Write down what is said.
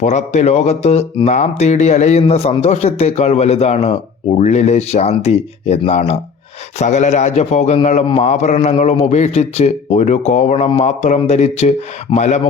പുറത്ത് ലോകത്ത് നാം തേടി അലയുന്ന സന്തോഷത്തേക്കാൾ വലുതാണ് ഉള്ളിലെ ശാന്തി എന്നാണ്. സകല രാജഭോഗങ്ങളും ആഭരണങ്ങളും ഉപേക്ഷിച്ച് ഒരു കോവണം മാത്രം ധരിച്ച് മലമുകളിൽ.